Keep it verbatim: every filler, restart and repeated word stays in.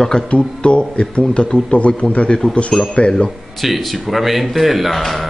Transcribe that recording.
Gioca tutto e punta tutto, voi puntate tutto sull'appello. Sì, sicuramente la,